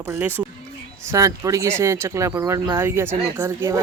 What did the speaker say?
આપણે લેશું. સાંજ પડી ગઈ છે, ચકલા પણ વડમાં આવી ગયા છે, એનું ઘર કહેવાય.